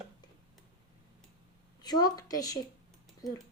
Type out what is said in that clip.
Çok teşekkür.